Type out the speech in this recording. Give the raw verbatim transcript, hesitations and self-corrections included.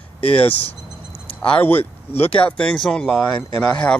is I would look at things online, and I have